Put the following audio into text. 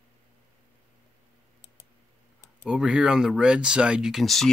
Over here on the red side, you can see